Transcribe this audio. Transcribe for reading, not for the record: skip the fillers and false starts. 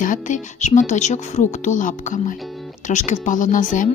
Взяти шматочок фрукту лапками. Трошки впало на землю.